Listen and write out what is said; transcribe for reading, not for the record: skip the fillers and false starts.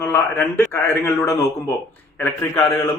എന്നുള്ള രണ്ട് കാര്യങ്ങളിലൂടെ നോക്കുമ്പോൾ ഇലക്ട്രിക് കാറുകളും